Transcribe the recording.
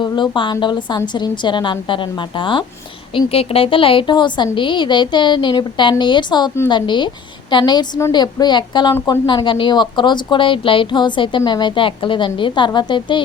పాండవులు సంచరించారని అంటారనమాట. ఇంకా ఇక్కడైతే లైట్ హౌస్ అండి. ఇదైతే నేను ఇప్పుడు 10 ఇయర్స్ అవుతుందండి. 10 ఇయర్స్ నుండి ఎప్పుడు ఎక్కాలనుకుంటున్నాను కానీ ఒక్కరోజు కూడా ఈ లైట్ హౌస్ అయితే మేమైతే ఎక్కలేదండి. తర్వాత అయితే.